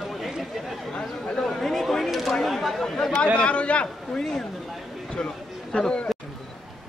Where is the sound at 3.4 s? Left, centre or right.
Left.